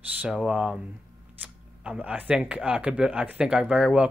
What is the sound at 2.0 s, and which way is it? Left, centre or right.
Speech, right.